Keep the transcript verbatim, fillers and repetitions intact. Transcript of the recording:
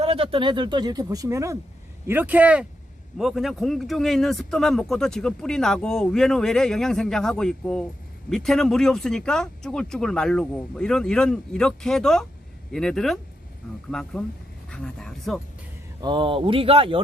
떨어졌던 애들도 이렇게 보시면은 이렇게 뭐 그냥 공중에 있는 습도만 먹고도 지금 뿌리 나고 위에는 외래 영양생장하고 있고 밑에는 물이 없으니까 쭈글쭈글 마르고 뭐 이런 이런 이렇게 해도 얘네들은 어 그만큼 강하다. 그래서 어 우리가.